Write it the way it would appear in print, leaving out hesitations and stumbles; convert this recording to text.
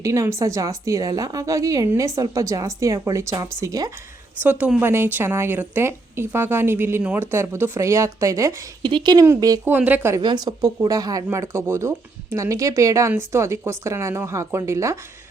ಹಿಟ್ಟಿನ ಅಂಶ ಜಾಸ್ತಿ ಇರಲ್ಲ, ಹಾಗಾಗಿ ಎಣ್ಣೆ ಸ್ವಲ್ಪ ಜಾಸ್ತಿ ಹಾಕೊಳ್ಳಿ ಚಾಪ್ಸಿಗೆ. ಸೊ ತುಂಬಾ ಚೆನ್ನಾಗಿರುತ್ತೆ. ಇವಾಗ ನೀವಿಲ್ಲಿ ನೋಡ್ತಾ ಇರ್ಬೋದು, ಫ್ರೈ ಆಗ್ತಾಯಿದೆ. ಇದಕ್ಕೆ ನಿಮ್ಗೆ ಬೇಕು ಅಂದರೆ ಕರಿಬೇವಿನ ಸೊಪ್ಪು ಕೂಡ ಆ್ಯಡ್ ಮಾಡ್ಕೋಬೋದು. ನನಗೆ ಬೇಡ ಅನ್ನಿಸ್ತು, ಅದಕ್ಕೋಸ್ಕರ ನಾನು ಹಾಕ್ಕೊಂಡಿಲ್ಲ.